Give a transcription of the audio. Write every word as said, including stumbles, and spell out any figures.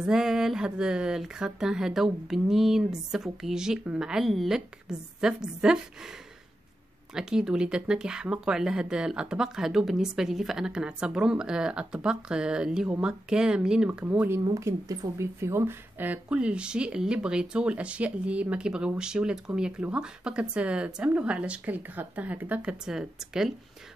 غزال هذا الكراتان هذا وبنين بزاف وكيجي معلك بزاف بزاف. أكيد وليداتنا كيحمقوا على هاد الاطباق هادو. بالنسبة لي فأنا كنعتبرهم اطباق اللي هما كاملين مكمولين، ممكن تضيفوا فيهم كل شيء اللي بغيتو، الأشياء اللي ما كيبغيوش ولادكم ياكلوها فكتعملوها على شكل كغاتان هكذا كتتكل.